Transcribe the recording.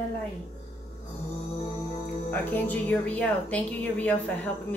Light. Archangel Uriel. Thank you, Uriel, for helping me.